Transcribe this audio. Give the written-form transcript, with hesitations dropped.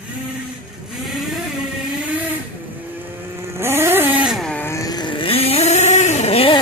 (no speech)